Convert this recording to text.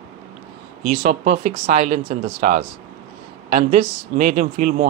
He saw perfect silence in the stars, and this made him feel more